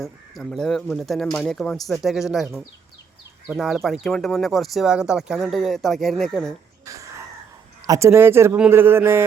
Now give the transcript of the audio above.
നമ്മൾ മുന്നേ തന്നെ മണിയൊക്കെ വാങ്ങിച്ച് സെറ്റാക്കി വെച്ചിട്ടുണ്ടായിരുന്നു. അപ്പോൾ നാളെ പണിക്ക് വേണ്ടി മുന്നേ കുറച്ച് ഭാഗം തളയ്ക്കാൻ വേണ്ടി തളയ്ക്കാതിരുന്നേക്കാണ്. അച്ഛനെ ചെറുപ്പം മുതലൊക്കെ തന്നെ.